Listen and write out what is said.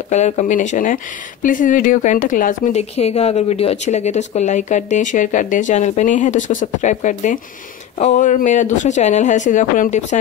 Colour combination है। Please इस video को एंड तक लाजमी देखिएगा। अगर वीडियो अच्छी लगे तो इसको लाइक कर दें, शेयर कर दें, चैनल पर नहीं है तो इसको सब्सक्राइब कर दें। और मेरा दूसरा चैनल है सिद्रा खुर्रम टिप्स।